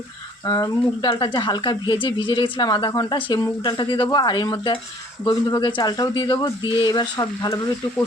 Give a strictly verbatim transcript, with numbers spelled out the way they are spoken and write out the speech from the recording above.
মুগ ডালটা যে হালকা ভেজে ভিজে রেখেছিলাম আধা ঘন্টা, সেই মুগ ডালটা দিয়ে দেবো। আর এর মধ্যে গোবিন্দভোগের চালটাও দিয়ে দেবো। দিয়ে এবার সব ভালোভাবে একটু।